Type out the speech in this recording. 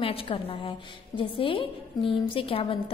Match करना है। जैसे नीम से क्या बनता